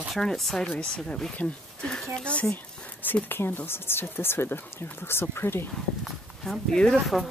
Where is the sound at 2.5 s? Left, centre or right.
Left.